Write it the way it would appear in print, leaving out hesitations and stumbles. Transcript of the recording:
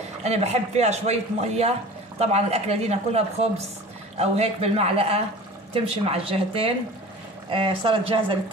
أنا بحب فيها شوية مية. طبعا الأكلة دي ناكلها بخبز أو هيك بالمعلقه، تمشي مع الجهتين. صارت جاهزة.